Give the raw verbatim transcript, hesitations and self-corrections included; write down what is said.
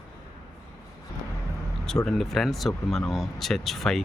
చూడండి ఫ్రెండ్స్, ఇప్పుడు మనం చర్చ్ ఫైవ్.